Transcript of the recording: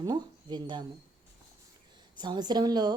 విందాము. సంవత్సరంలో.